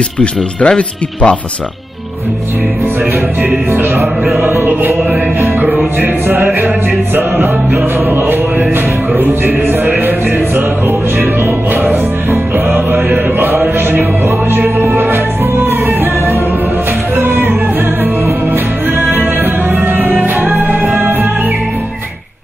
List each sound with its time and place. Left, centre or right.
0.2 s speech: left
3.4 s music: right
5.4 s music: right
11.7 s music: right
12.3 s music: right
17.2 s music: right
18.9 s music: right
19.7 s music: right